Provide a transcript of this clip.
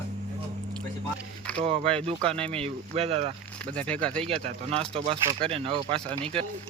તો ભાઈ દુકાને અમે બેઠા હતા, બધા ભેગા થઈ ગયા હતા, તો નાસ્તો બાસ્તો કરીને હવે પાછા નીકળે.